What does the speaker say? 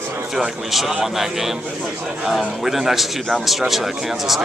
I feel like we should have won that game. We didn't execute down the stretch of that Kansas game.